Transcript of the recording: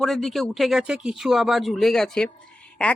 উপরের দিকে উঠে গেছে, কিছু আবার ঝুলে গেছে। এক।